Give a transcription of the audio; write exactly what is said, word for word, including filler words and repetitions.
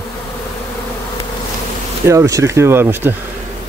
Yavru çürüklüğü varmıştı.